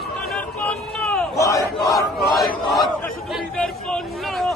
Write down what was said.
পণ্য, দেশদ্রোহীদের পণ্য।